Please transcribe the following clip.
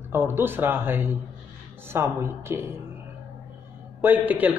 और दूसरा है सामूहिक खेल। वैयक्तिक खेल।